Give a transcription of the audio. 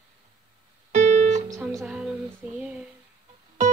Sometimes I don't see it.